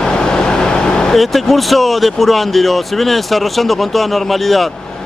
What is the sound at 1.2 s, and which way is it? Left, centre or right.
Speech, centre.